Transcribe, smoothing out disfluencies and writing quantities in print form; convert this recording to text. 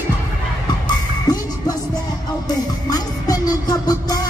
Bitch, bust that open. Might spend a couple thousand.